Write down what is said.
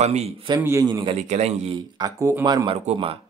Famille, fɛn min ye ɲininkalikɛla in ye, a ko Umaru Mariko ma.